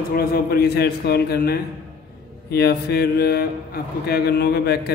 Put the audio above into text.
थोड़ा सा ऊपर की साइड स्क्रॉल करना है, या फिर आपको क्या करना होगा, बैक।